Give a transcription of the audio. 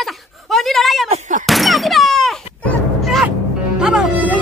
Onílọ́láyé mọ̀. Ká síbẹ̀. Bàbá.